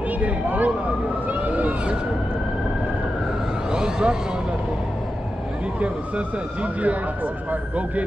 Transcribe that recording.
It's getting cold out here. Don't drop it on nothing. And be careful. Sunset, GG asked for. Go get